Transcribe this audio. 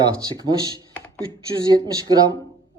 Yağ çıkmış. 370 gram.